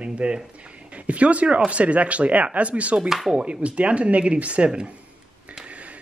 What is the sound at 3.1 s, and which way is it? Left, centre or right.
Speech, centre.